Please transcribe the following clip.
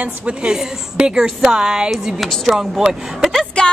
With his bigger size, you big strong boy. But this guy.